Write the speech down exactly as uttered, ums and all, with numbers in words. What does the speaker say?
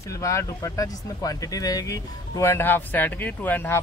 सलवार दुपट्टा, जिसमें क्वांटिटी रहेगी to and half set की, to and half.